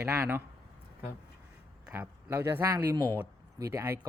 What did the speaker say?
ล่าเนาะ ครับ ครับ เราจะสร้างรีโมท VDI.